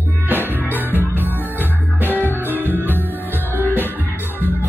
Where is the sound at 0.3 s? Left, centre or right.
Right.